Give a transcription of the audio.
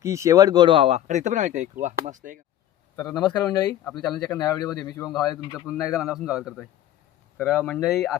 की शेवट गोड व्हावा. अरे, इथं पण आहे एक, वा मस्त आहे. तर नमस्कार मंडळी, आपल्या चॅनलच्या एका नव्या व्हिडिओमध्ये मी शुभम घावाळे तुमचं पुन्हा एकदा मनापासून स्वागत करतोय. तर मंडळी.